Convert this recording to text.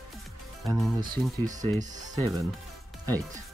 And then the Suunto says 7, 8.